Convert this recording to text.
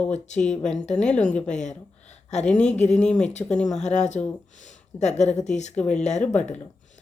వచ్చి వెంటనే లొంగిపోయారు. హరిని గిరిని మెచ్చుకుని మహారాజు దగ్గరకు తీసుకువెళ్ళారు భటులు.